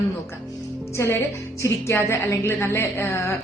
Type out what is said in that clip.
നോക്കുക. ചിലര് ചിരിക്കാതെ അല്ലെങ്കിൽ നല്ല